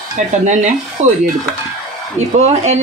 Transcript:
പെട്ടെന്ന് തന്നെ കോരിയെടുക്കാം. ഇപ്പോൾ.